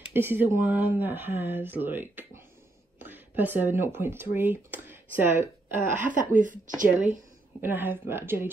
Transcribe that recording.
This is the one that has like per serving 0.3. So I have that with jelly when I have jelly.